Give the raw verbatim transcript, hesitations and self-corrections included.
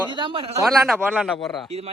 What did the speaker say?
போடலாம்டா போடலாம்டா போடுறா.